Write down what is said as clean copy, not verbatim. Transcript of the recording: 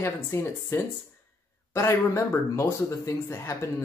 Haven't seen it since, but I remembered most of the things that happened in